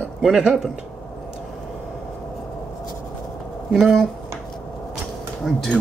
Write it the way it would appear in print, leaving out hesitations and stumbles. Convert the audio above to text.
When it happened. You know, I do.